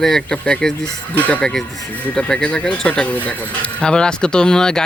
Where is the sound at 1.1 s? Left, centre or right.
Left.